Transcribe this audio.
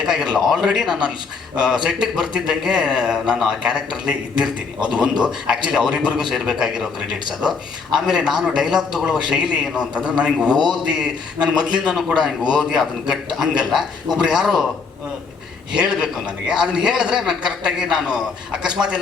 ಬೇಕಾಗಿರಲ್ಲ. Already ನಾನು ಅಲ್ಲಿ ಸೆಟ್ಟಿಗೆ ಬರ್ತಿದ್ದಂಗೆ ನಾನು ಆ ಕ್ಯಾರೆಕ್ಟ್ರಲ್ಲಿ ಇದ್ದಿರ್ತೀನಿ. ಅದು ಒಂದು. ಆ್ಯಕ್ಚುಲಿ ಅವರಿಬ್ಬರಿಗೂ ಸೇರಬೇಕಾಗಿರೋ ಕ್ರೆಡಿಟ್ಸ್ ಅದು. ಆಮೇಲೆ ನಾನು ಡೈಲಾಗ್ ತಗೊಳ್ಳುವ ಶೈಲಿ ಏನು ಅಂತಂದರೆ, ನನಗೆ ಓದಿ, ನಾನು ಮೊದಲಿಂದನೂ ಕೂಡ ಹಿಂಗೆ ಓದಿ ಅದನ್ನು ಗಟ್ ಹಂಗಲ್ಲ, ಒಬ್ರು ಯಾರೋ ಹೇಳಬೇಕು ನನಗೆ. ಅದನ್ನು ಹೇಳಿದ್ರೆ ನಾನು ಕರೆಕ್ಟಾಗಿ ನಾನು ಅಕಸ್ಮಾತ್.